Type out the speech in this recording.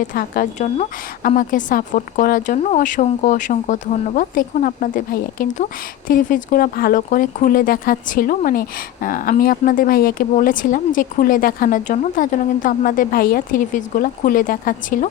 থাকার জন্য, আমাকে সাপোর্ট করার জন্য অসংখ্য অসংখ্য ধন্যবাদ। দেখুন আপনাদের ভাইয়া কিন্তু থ্রি পিসগুলো ভালো করে খুলে দেখাচ্ছিল, মানে আমি আপনাদের ভাইয়াকে বলেছিলাম যে খুলে দেখানোর জন্য, তার জন্য কিন্তু আপনাদের ভাইয়া থ্রি পিসগুলো খুলে দেখাচ্ছিল।